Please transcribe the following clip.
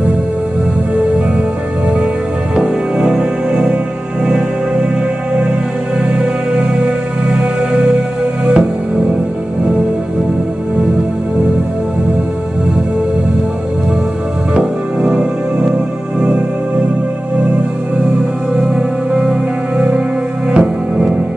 (no speech)